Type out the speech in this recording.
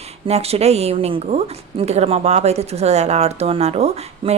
Next day evening ఇంక ఇక్కడ మా బాబు అయితే చూసారు ఎలా ఆడుతూ ఉన్నారు.